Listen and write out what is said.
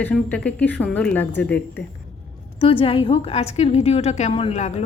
স্টেশনটাকে কি সুন্দর লাগছে দেখতে। তো যাই হোক, আজকের ভিডিওটা কেমন লাগলো?